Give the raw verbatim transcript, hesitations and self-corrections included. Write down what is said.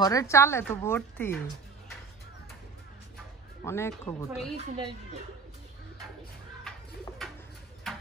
ঘরের চালে তো ভর্তি অনেক কবুতর।